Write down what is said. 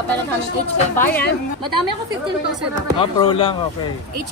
Meron kami HP Bayan. Madami ako 15 Pro, sir. Ah, Pro lang, okay.